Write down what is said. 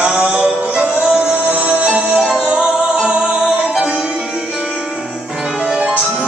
How glad I be.